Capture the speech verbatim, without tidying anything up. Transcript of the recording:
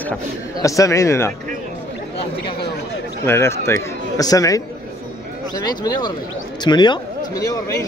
السامعين هنا. الله لا يخطيك. السامعين؟ السامعين ثمانية وأربعين. ثمانية؟ ثمانية وأربعين.